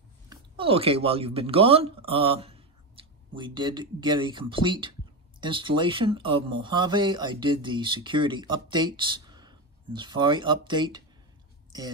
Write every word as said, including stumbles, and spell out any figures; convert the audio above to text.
Well, okay, while you've been gone, uh, we did get a complete installation of Mojave. I did the security updates and Safari update.